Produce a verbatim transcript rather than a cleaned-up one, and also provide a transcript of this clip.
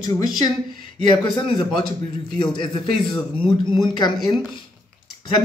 Intuition, yeah, because something is about to be revealed as the phases of the moon, moon come in.